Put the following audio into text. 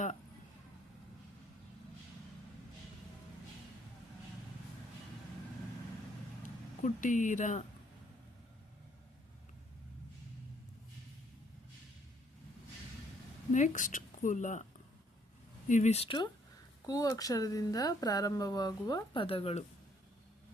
ಕುಟೀರ. Next ಕುಲ. ಇವಿಷ್ಟು ಕು ಅಕ್ಷರದಿಂದ ಪ್ರಾರಂಭವಾಗುವ ಪದಗಳು.